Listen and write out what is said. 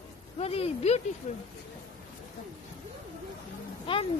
Very beautiful. And